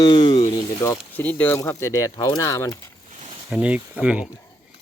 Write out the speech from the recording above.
นี่ดอกชนิดเดิมครับ แต่แดดเผาหน้ามัน อันนี้คือ ครับผม